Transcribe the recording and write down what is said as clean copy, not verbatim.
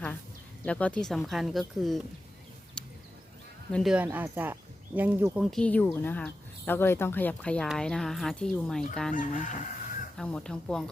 แล้วก็ที่สำคัญก็คือ เงินเดือนอาจจะยังอยู่คงที่อยู่นะคะ เราก็เลยต้องขยับขยายนะคะ หาที่อยู่ใหม่กันนะคะ ทั้งหมดทั้งปวง